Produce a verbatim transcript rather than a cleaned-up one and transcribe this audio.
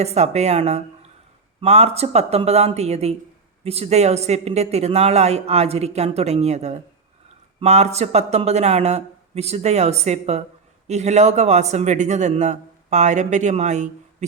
സഭയാണ് മാർച്ച് പത്തൊമ്പതാം തീയതി വിശുദ്ധ യൗസേപ്പിന്റെ തിരുനാളായി ആചരിക്കാൻ തുടങ്ങിയത്. മാർച്ച് പത്തൊമ്പതിനാണ് വിശുദ്ധ യൗസേപ്പ് ഇഹലോകവാസം വെടിഞ്ഞതെന്ന് പാരമ്പര്യമായി.